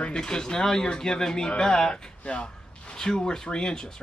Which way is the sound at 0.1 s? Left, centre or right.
Left.